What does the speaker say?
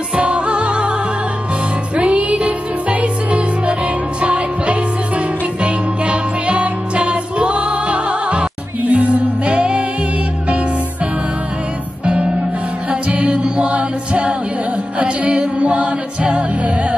Sun. Three different faces, but in tight places, we think and react as one. You made me sigh. I didn't want to tell you, I didn't want to tell you.